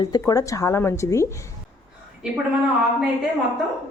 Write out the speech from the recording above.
Health కూడా చాలా మంచిది. ఇప్పుడు మనం ఆకునైతే మొత్తం